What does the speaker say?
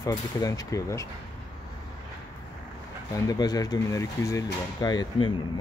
Fabrikadan çıkıyorlar. Bende Bajaj Dominar 250 var. Gayet memnunum.